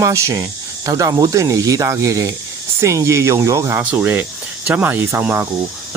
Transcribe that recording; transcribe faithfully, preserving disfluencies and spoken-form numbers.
မရှင်ဒေါက်တာမိုးသင့်နေရေးသားခဲ့တဲ့စင်ရေယုံရောဂါဆိုတဲ့ကျန်းမာရေးဆောင်းပါးကို။